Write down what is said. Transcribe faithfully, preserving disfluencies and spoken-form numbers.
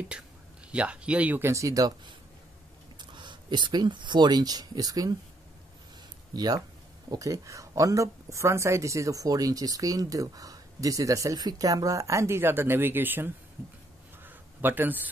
Yeah, here you can see the screen, four inch screen. Yeah, okay. On the front side, this is a four inch screen. This is a selfie camera, and these are the navigation buttons.